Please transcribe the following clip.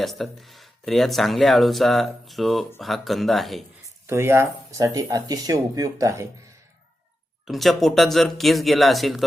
असतात. तर या चांगल्या आळूचा जो हा कंद आहे तो यासाठी अतिशय उपयुक्त आहे. तुमच्या पोटात जर केस गेला असेल तर.